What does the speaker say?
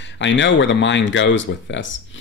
I know where the mind goes with this.